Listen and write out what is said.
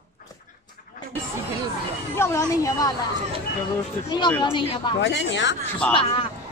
要不了那些吧，咱要不了那些吧。多少钱斤啊？ 18。